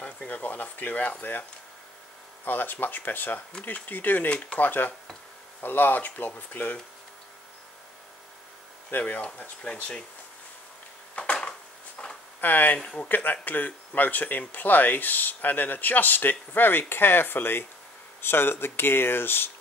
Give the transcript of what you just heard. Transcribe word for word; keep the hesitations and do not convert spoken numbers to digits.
I don't think I've got enough glue out there. Oh, that's much better. You do, you do need quite a, a large blob of glue. There we are, that's plenty. And we'll get that glue motor in place and then adjust it very carefully so that the gears